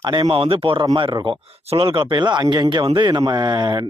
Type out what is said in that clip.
அநேகமாக வந்து போடுற மாதிரி இருக்கும். சுழல் கலப்பையில் அங்கங்கே வந்து நம்ம